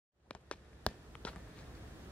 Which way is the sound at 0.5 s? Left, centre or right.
Centre.